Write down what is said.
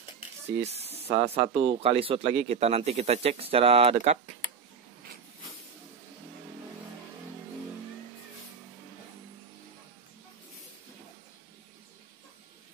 Sisa satu kali shoot lagi, nanti kita cek secara dekat.